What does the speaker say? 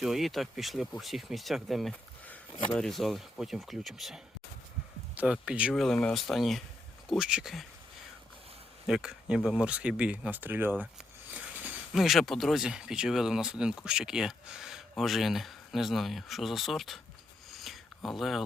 І так пішли по всіх місцях, де ми зарізали, потім включимося. Так, підживили ми останні кущики, як ніби морський бій настріляли. Ну і ще по дорозі підживили, у нас один кущик є ожини. Не знаю, що за сорт, але.